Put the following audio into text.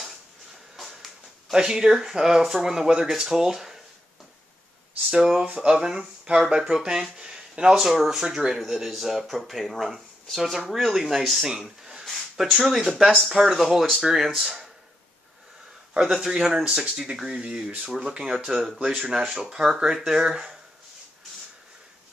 A heater for when the weather gets cold. Stove, oven, powered by propane, and also a refrigerator that is propane run. So it's a really nice scene. But truly the best part of the whole experience are the 360-degree views. We're looking out to Glacier National Park right there.